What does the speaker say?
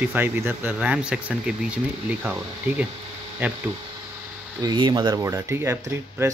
इधर RAM section के बीच में लिखा हुआ है, ठीक है। F2 तो ये मदरबोर्ड है, ठीक है। F3 press.